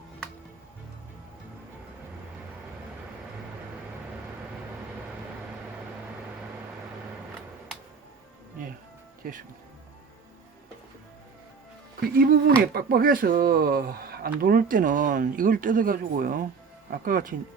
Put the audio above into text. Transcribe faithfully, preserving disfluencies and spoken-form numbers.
예, 됐습니다. 그 이 부분이 빡빡해서 안 도를 때는 이걸 뜯어 가지고요. 아까 같이.